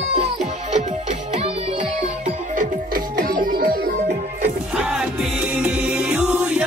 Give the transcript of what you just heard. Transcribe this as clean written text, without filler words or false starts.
Happy New Year.